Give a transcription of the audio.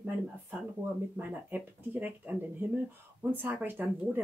Meinem Fernrohr, mit meiner App direkt an den Himmel und sage euch dann, wo der